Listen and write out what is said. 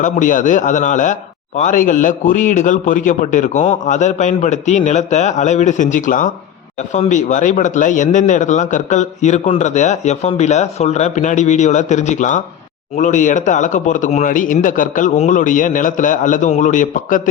நட முடியாது. அதனால் பாறைகளில் குறியீடுகள் பொறிக்கப்பட்டிருக்கும். அதை பயன்படுத்தி நிலத்தை அளவீடு செஞ்சுக்கலாம். எஃப்எம்பி வரைபடத்தில் எந்தெந்த இடத்துலலாம் கற்கள் இருக்குன்றத எஃப்எம்பியில் சொல்கிறேன், பின்னாடி வீடியோவில் தெரிஞ்சுக்கலாம். உங்களுடைய இடத்த அளக்க போகிறதுக்கு முன்னாடி இந்த கற்கள் உங்களுடைய நிலத்தில் அல்லது உங்களுடைய பக்கத்து